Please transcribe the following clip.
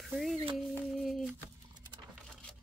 Pretty.